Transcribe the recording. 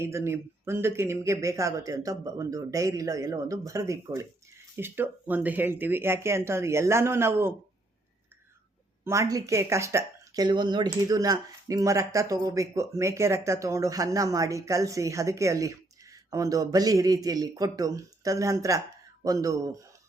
ಇದು ನೀವು ಮುಂದಕ್ಕೆ ನಿಮಗೆ ಬೇಕಾಗುತ್ತೆ ಅಂತ ಒಂದು ಡೈರಿಲೋ ಎಲ್ಲೋ ಒಂದು ಬರೆದಿಟ್ಕೊಳ್ಳಿ. ಇಷ್ಟು ಒಂದು ಹೇಳ್ತೀವಿ. ಯಾಕೆ ಅಂತಂದರೆ ಎಲ್ಲನೂ ನಾವು ಮಾಡಲಿಕ್ಕೆ ಕಷ್ಟ. ಕೆಲವೊಂದು ನೋಡಿ, ಇದನ್ನು ನಿಮ್ಮ ರಕ್ತ ತೊಗೋಬೇಕು, ಮೇಕೆ ರಕ್ತ ತೊಗೊಂಡು ಅನ್ನ ಮಾಡಿ ಕಲಸಿ ಅದಕ್ಕೆ ಅಲ್ಲಿ ಒಂದು ಬಲಿ ರೀತಿಯಲ್ಲಿ ಕೊಟ್ಟು, ತದನಂತರ ಒಂದು.